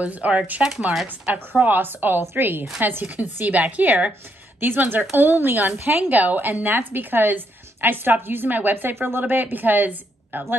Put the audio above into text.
Are check marks across all three. As you can see back here, these ones are only on Pango, and that's because I stopped using my website for a little bit because,